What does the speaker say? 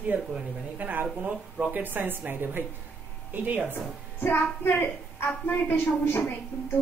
Clear করে নেবেন। এখানে আর কোনো রকেট সায়েন্স নাই রে ভাই, এইটাই আনসার। স্যার, আপনার এটা সমস্যা নাই, কিন্তু।